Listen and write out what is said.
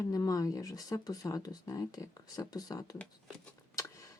Немає вже, все позаду, знаєте, як все позаду.